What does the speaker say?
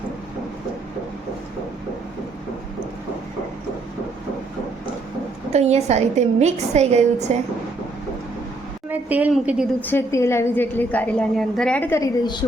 તો અહીંયા સારી રીતે મિક્સ થઈ ગયું છે. મેં તેલ મૂકી દીધું છે. તેલ આવી જાય એટલે કારેલાની અંદર એડ કરી દઈશું.